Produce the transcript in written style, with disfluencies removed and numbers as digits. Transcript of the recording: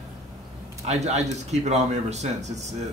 I just keep it on me ever since.